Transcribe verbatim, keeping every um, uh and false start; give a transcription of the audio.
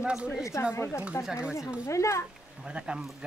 छैन। काम।